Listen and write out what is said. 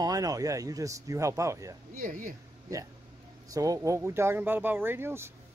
I know. Yeah, you help out here. Yeah. Yeah. So what were we talking about radios?